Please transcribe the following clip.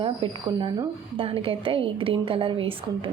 పెట్టుకున్నాను. దానికైతే ఈ గ్రీన్ కలర్ వేసుకుంటున్నాను.